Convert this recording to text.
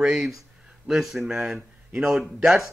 Braves. Listen, man, you know, that's